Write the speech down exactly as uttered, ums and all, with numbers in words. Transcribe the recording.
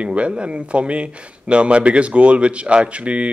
Well. And for me, now my biggest goal, which actually